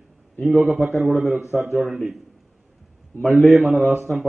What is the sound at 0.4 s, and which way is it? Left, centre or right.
Speech, right.